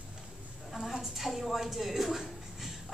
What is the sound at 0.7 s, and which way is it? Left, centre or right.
A woman's voice, centre.